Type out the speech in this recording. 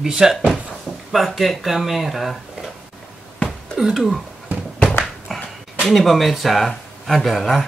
Bisa pakai kamera. Aduh. Ini pemirsa adalah